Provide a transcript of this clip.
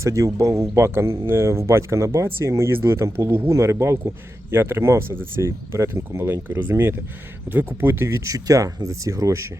Сидів в батька на баці, ми їздили там по лугу на рибалку. Я тримався за цю перетинку маленьку, розумієте? От ви купуєте відчуття за ці гроші.